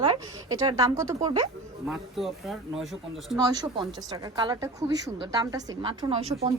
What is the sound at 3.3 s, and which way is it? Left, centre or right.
A woman's voice, centre.